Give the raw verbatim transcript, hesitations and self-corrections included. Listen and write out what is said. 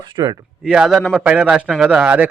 Student. ఈ Aadhaar number పైన రాసినాం కదా, అదే.